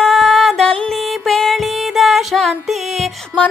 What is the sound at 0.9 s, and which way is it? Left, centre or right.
Music, centre.